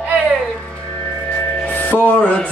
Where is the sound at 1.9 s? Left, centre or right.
Left.